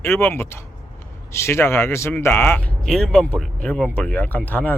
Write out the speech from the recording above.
1번부터 시작하겠습니다. 1번 뿌리, 1번 뿌리 약간 단한.